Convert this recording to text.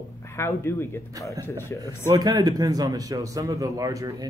How do we get the product to the shows? Well, it kind of depends on the show. Some of the larger